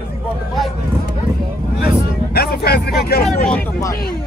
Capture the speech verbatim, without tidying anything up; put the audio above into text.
Listen, That's the fastest nigga in California.